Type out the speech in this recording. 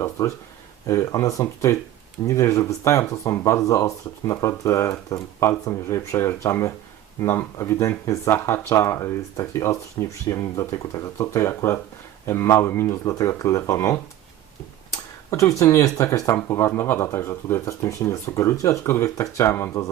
Ostrość. One są tutaj, nie dość, że wystają, to są bardzo ostre. Tu naprawdę tym palcem, jeżeli przejeżdżamy, nam ewidentnie zahacza, jest taki ostry, nieprzyjemny w dotyku. Także tutaj akurat mały minus dla tego telefonu. Oczywiście nie jest to jakaś tam poważna wada, także tutaj też tym się nie sugerujcie, aczkolwiek tak chciałem wam to